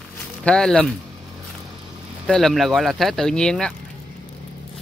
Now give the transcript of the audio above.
Thế lùm. Thế lùm là gọi là thế tự nhiên đó.